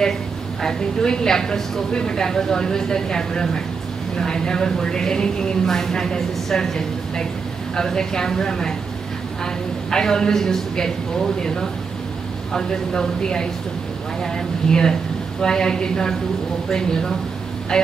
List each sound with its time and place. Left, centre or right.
0.6 s a woman's voice: centre